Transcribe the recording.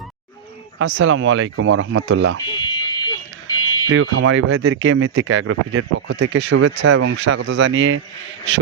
আসসালামু আলাইকুম রহমতুল্লাহ। প্রিয় খামারি ভাইদেরকে মৃত্তিকা অ্যাগ্রোফিডের পক্ষ থেকে শুভেচ্ছা এবং স্বাগত জানিয়ে।